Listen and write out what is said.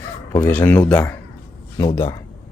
Powie, że nuda, nuda.